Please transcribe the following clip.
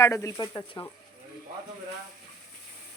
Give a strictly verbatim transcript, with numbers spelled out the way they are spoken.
వదిలిపెట్టొచ్చాం.